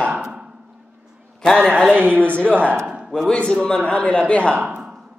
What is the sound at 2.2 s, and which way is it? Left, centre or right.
A man's voice, left.